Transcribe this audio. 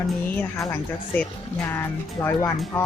วันนี้นะคะหลังจากเสร็จงาน100 วันพ่อ